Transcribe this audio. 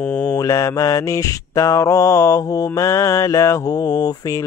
لمن اشتراه ما له في.